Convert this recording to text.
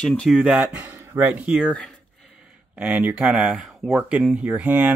Into that right here, and you're kind of working your hand.